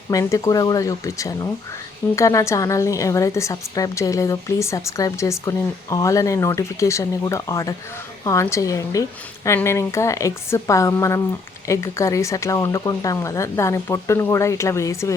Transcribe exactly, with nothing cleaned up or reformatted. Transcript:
మెంతి కూర కూడా చూపించాను. ఇంకా నా ఛానల్ని ఎవరైతే సబ్స్క్రైబ్ చేయలేదో ప్లీజ్ సబ్స్క్రైబ్ చేసుకుని ఆల్ అనే నోటిఫికేషన్ని కూడా ఆర్డర్ ఆన్ చేయండి. అండ్ నేను ఇంకా ఎగ్స్ ప మనం ఎగ్ కర్రీస్ అట్లా వండుకుంటాం కదా, దాని పొట్టును కూడా ఇట్లా వేసి.